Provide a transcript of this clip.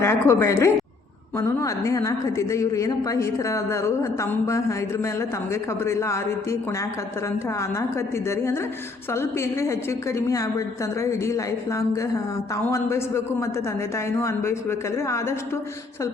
ಯಾಕೆ ಹೋಗ್ಬೇಡ್ರಿ. ಮನುನು ಅದನ್ನೇ ಅನ್ನಕತ್ತಿದ್ದ, ಇವ್ರು ಏನಪ್ಪ ಈ ಥರ ಅದಾರು, ತಮ್ಮ ಇದ್ರ ಮೇಲೆ ತಮಗೆ ಖಬರಿಲ್ಲ, ಆ ರೀತಿ ಕುಣ್ಯಾಕತ್ತಾರಂತ ಅನ್ನಕತ್ತಿದ್ದ ರೀ. ಅಂದ್ರೆ ಸ್ವಲ್ಪ ಏನ್ರಿ ಹೆಚ್ಚು ಕಡಿಮೆ ಆಗ್ಬಿಡ್ತಂದ್ರೆ ಇಡೀ ಲೈಫ್ ಲಾಂಗ್ ತಾವು ಅನ್ಭವಿಸ್ಬೇಕು ಮತ್ತು ತಂದೆ ತಾಯಿನೂ ಅನ್ಭವಿಸ್ಬೇಕಲ್ರಿ. ಆದಷ್ಟು ಸ್ವಲ್ಪ.